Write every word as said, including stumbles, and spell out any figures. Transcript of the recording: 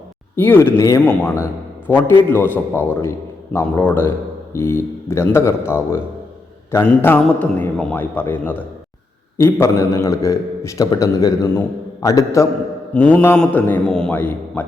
ഈ ഒരു നിയമമാണ് forty eight loss of പവറിൽ നമ്മളോട് ഈ ഗ്രന്ഥകർത്താവ് രണ്ടാമത്തെ നിയമമായി പറയുന്നത്. ഈ പറഞ്ഞത് നിങ്ങൾക്ക് ഇഷ്ടപ്പെട്ടെന്ന് കരുതുന്നു. അടുത്ത മൂന്നാമത്തെ നിയമവുമായി.